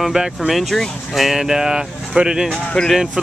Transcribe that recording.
Coming back from injury and put it in for